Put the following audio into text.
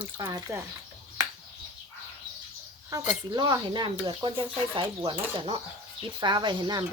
ปลาจ้ะ เฮาก็สิรอให้น้ำเดือดก่อนจั่งใส่สายบัวเนาะจ้ะเนาะปิดฝาไว้ให้น้ำ